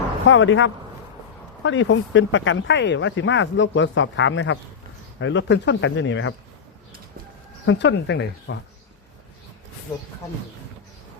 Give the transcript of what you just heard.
พ่อสวัสดีครับ พอดีผมเป็นประกันภัยว่าสิมารบกวนสอบถามนะครับไอ้รถเพิ่นชนกันอยู่นี่ไหมครับ เพิ่นชนจังไหนพ่อ รถคัน